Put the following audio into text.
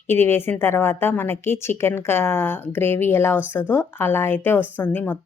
ఇది వేసిన తర్వాత మనకి చికెన్ గ్రేవీ ఎలా వస్తుందో అలా అయితే వస్తుంది మొత్తం.